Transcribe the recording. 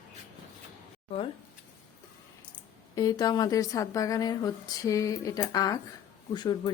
এই তো আমাদের ছাদ বাগানের হচ্ছে এটা আখ কুসুর।